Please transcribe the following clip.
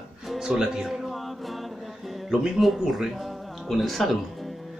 sola tierra. Lo mismo ocurre con el Salmo.